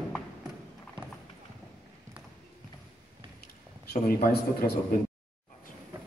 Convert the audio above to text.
Szanowni Państwo, teraz odbędzie.